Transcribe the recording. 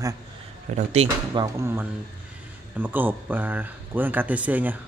Ha. Rồi đầu tiên vào của mình là một cái hộp của KTC nha.